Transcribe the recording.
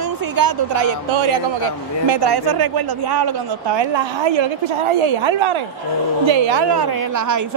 Música, tu trayectoria, como que me trae esos recuerdos, diablo, cuando estaba en la high, yo lo que escuchaba era J Álvarez. J Álvarez en la high.